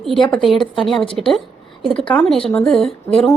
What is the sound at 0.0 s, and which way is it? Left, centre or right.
Speech, centre.